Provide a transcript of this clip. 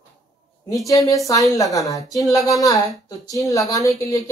नीचे में साइन लगाना है, चिन्ह लगाना है। तो चिन्ह लगाने के लिए।